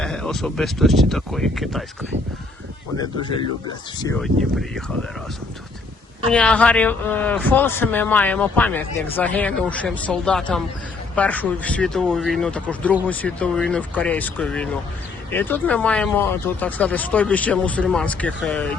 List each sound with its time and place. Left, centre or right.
0.0 s speech: centre
3.0 s speech: centre
4.2 s speech: centre
6.3 s speech: centre